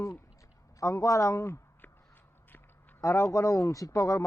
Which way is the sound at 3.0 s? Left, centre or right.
Left.